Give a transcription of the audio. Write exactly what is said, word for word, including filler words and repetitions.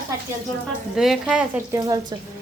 দুয়ে খায় চারটে ফেলছো।